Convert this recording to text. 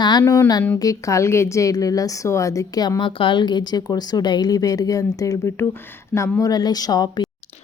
ನನಗೆ ಕಾಲ್ಗೆಜ್ಜೆ ಇರಲಿಲ್ಲ. ಸೊ ಅದಕ್ಕೆ ಅಮ್ಮ ಕಾಲ್ಗೆಜ್ಜೆ ಕೊಡಿಸು ಡೈಲಿ ವೇರ್ಗೆ ಅಂತೇಳ್ಬಿಟ್ಟು ನಮ್ಮೂರಲ್ಲೇ ಶಾಪ್.